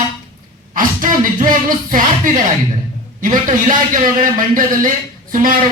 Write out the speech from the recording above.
ಅಷ್ಟು ನಿಜವಾಗ್ಲೂ ಸ್ವಾರ್ಥಿಗಳಾಗಿದ್ದಾರೆ. ಇವತ್ತು ಇಲಾಖೆ ಒಳಗಡೆ ಮಂಡ್ಯದಲ್ಲಿ ಸುಮಾರು.